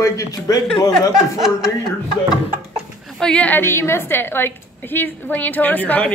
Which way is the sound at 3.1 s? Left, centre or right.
Centre.